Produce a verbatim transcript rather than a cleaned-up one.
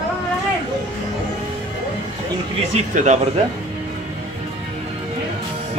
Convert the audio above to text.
Inkvizitsiya davrida.